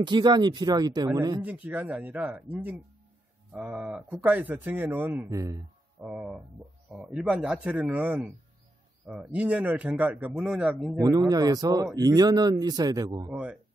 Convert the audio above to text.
기간이 필요하기 때문에. 아니, 인증 기간이 아니라 인증 국가에서 정해놓은 예. 일반 야채류는 2년을 경과, 그러니까 무농약 인증을 무농약에서 2년은 있어야 되고.